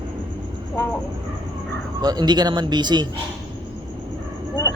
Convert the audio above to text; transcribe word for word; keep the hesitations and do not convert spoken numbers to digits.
Oo. Wa- Hindi ka naman busy.